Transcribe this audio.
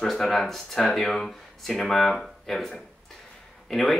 Restaurant, stadium, cinema, everything. Anyway,